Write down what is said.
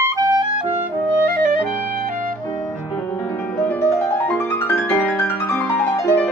(no speech)